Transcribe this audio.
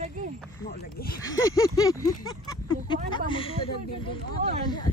Mo lagi. Mukuan pa mo.